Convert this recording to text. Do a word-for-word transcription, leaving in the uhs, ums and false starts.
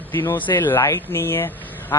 दिनों से लाइट नहीं है।